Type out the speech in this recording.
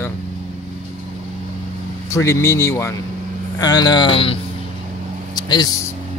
Pretty mini one, and it's